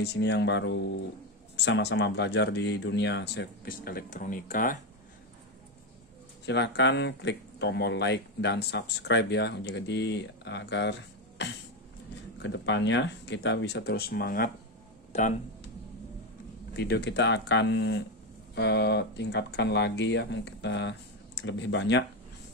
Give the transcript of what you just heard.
Di sini yang baru sama-sama belajar di dunia servis elektronika, silahkan klik tombol like dan subscribe ya, jadi agar kedepannya kita bisa terus semangat dan video kita akan tingkatkan lagi ya, mungkin lebih banyak.